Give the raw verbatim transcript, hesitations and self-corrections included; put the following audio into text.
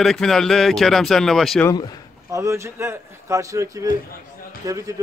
Çeyrek finalde Kerem, senle başlayalım. Abi öncelikle karşı rakibi tebrik ediyorum.